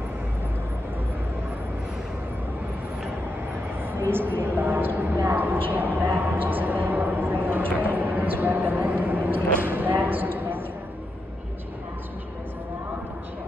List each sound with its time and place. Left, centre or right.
3.9 s speech: right